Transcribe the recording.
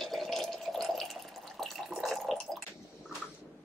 (no speech)